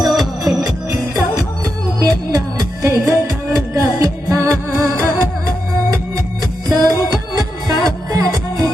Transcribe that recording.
นอกเป็นสังคมเมืองเปลี่ยนดาวใจเคยตั้งก็เปลี่ยนตาม เสริมความงามตามแฟชั่น